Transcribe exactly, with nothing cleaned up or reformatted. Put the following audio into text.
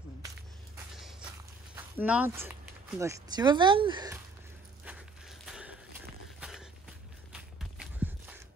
Not like two of them.